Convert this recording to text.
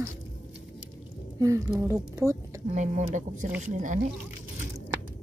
Manglugpot. May mo dakop si Roslyn ani.